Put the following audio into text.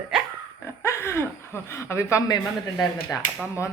അപ്പോൾ ഇപ്പം അമ്മയും വന്നിട്ടുണ്ടായിരുന്നിട്ടാ. അപ്പം അമ്മ.